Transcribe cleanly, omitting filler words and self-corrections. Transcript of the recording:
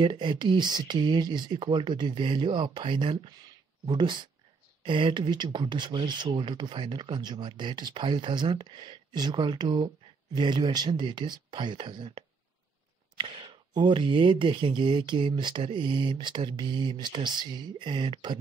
At each stage is equal to the value of final goods at which goods were sold to final consumer, that is 5000 is equal to value addition, that is 5000। और ये देखेंगे कि Mister A, Mister B, Mister C and.